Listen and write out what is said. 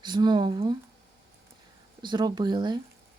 Знову зробили.